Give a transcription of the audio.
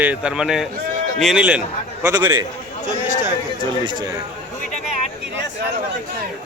তার মানে নিয়ে নিলেন কত করে? 40 টাকা। 40 টাকা।